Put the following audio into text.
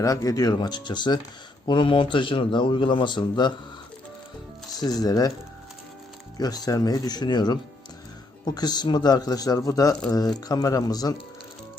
Merak ediyorum açıkçası. Bunun montajını da uygulamasını da sizlere göstermeyi düşünüyorum. Bu kısmı da arkadaşlar, bu da kameramızın.